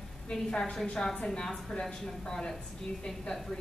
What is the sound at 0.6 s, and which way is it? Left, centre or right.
A woman's voice, centre.